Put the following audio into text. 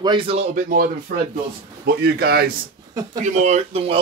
Weighs a little bit more than Fred does, but you guys, you're more than welcome.